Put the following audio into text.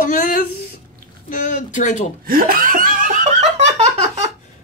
Torrential.